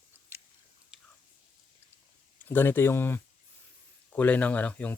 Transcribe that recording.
Ganito yung kulay ng ano, yung